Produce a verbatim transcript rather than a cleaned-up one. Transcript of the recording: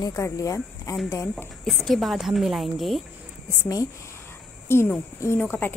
कर लिया। And then इसके बाद हम मिलाएंगे इसमें इनो। इनो का पैकेट।